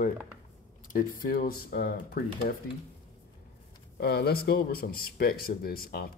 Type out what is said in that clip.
It. It feels pretty hefty. Let's go over some specs of this optic.